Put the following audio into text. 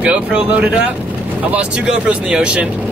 GoPro loaded up. I've lost 2 GoPros in the ocean.